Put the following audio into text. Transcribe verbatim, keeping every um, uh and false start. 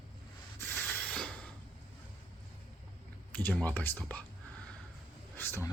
Idziemy łapać stopa. W stronę.